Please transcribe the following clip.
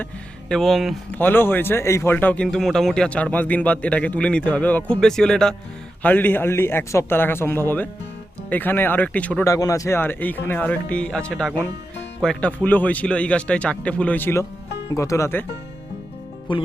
এবং ফলও হয়েছে। এই ফলটাও কিন্তু মোটামুটি আর 4-5 দিন বাদ এটাকে তুলে নিতে হবে, বা খুব বেশি হলে এটা হার্ডলি হার্ডলি এক সপ্তাহ রাখা সম্ভব হবে। এখানে আরও একটি ছোটো ড্রাগন আছে, আর এইখানে আরও একটি আছে ড্রাগন। কয়েকটা ফুলও হয়েছিল, এই গাছটায় 4টে ফুল হয়েছিল গত রাতে। ফুলগুলো।